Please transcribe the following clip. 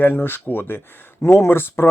Шкоди. Номер справи.